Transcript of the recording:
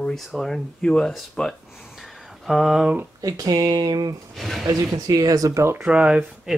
Reseller in US, but it came, as you can see, it has a belt drive.